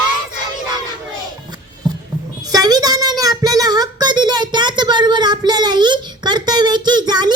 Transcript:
संविधानाने आपल्याला हक्क दिले, त्याचबरोबर आपल्यालाही कर्तव्याची जाणीव.